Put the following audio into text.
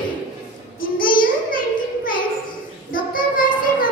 In the year 1912, Dr.